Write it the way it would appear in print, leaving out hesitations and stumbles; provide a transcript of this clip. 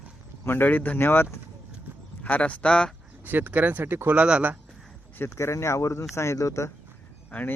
मंडळी, धन्यवाद. हा रस्ता शेतकऱ्यांसाठी खोला झाला. शेतकऱ्यांनी आवर्जून सांगितलं होतं आणि.